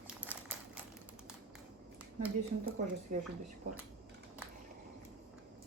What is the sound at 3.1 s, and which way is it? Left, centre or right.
Speech, right.